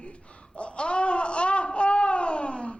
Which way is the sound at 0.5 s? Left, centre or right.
Left.